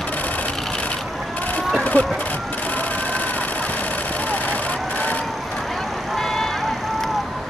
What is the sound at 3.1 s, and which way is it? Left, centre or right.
Vehicle, left.